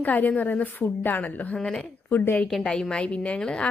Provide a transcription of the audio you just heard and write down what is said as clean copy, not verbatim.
കാര്യം എന്ന് പറയുന്നത് ഫുഡാണല്ലോ. അങ്ങനെ ഫുഡ് കഴിക്കാൻ ടൈമായി. പിന്നെ ഞങ്ങൾ